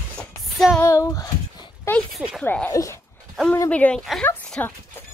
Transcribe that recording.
So basically, I'm going to be doing a house tour.